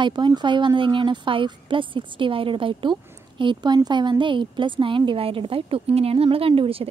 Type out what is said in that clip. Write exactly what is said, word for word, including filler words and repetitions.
Five point five വന്നത് എങ്ങനെയാണ്? Five plus six divided by two. Eight point five വന്നത് eight plus nine divided by two. ഇങ്ങനെയാണ് നമ്മൾ കണ്ടുപിടിച്ചത്.